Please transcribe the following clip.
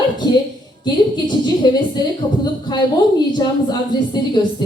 Ki gelip geçici heveslere kapılıp kaybolmayacağımız adresleri gösteriyor.